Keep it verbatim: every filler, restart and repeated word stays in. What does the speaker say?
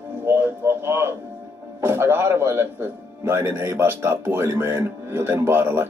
Aika harvoin leppyy. Nainen ei vastaa puhelimeen, joten Vaarala.